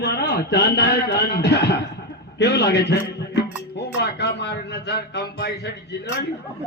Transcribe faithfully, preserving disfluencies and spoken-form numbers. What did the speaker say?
મારો ચાંદ આવ્યો, ચાંદ. કેવું લાગે છે? હું બાકા મારે નજર કંપાઈ છે જિલ્લાની.